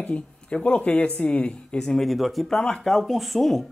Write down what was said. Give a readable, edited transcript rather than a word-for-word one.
Aqui. Eu coloquei esse medidor aqui para marcar o consumo.